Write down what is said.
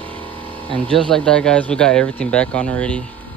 And just like that, guys, we got everything back on already.